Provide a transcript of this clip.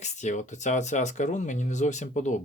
От оця зв'язка рун мені не зовсім подобається.